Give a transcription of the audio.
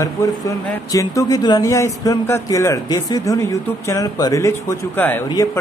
भरपूर फिल्म है। चिंटू की दुल्हनिया इस फिल्म का ट्रेलर देसी धुन यूट्यूब चैनल पर रिलीज हो चुका है और ये।